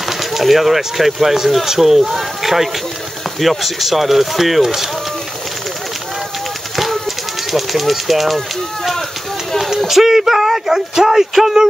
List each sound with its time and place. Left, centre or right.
0.2 s speech: centre
7.5 s speech: centre
9.8 s speech: centre